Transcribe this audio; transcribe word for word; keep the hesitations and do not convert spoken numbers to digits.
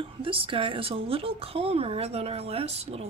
This guy is a little calmer than our last little